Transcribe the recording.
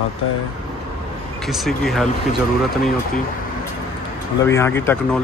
आता है, किसी की हेल्प की ज़रूरत नहीं होती। मतलब यहाँ की टेक्नोलॉजी।